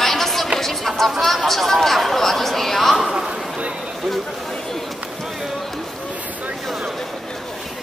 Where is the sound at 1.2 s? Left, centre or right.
Centre.